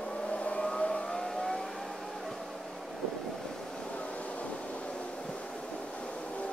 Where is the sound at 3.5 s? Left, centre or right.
Centre.